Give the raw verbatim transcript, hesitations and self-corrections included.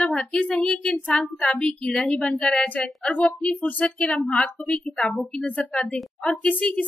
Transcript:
हरगिज़ नहीं है कि इंसान किताबी कीड़ा ही बनकर रह जाए और वो अपनी फुर्सत के लम्हात को भी किताबों की नजर कर दे और किसी।